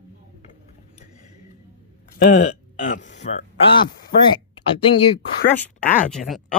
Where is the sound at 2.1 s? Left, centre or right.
Left.